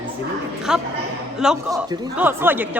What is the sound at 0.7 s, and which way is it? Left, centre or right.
Speech, centre.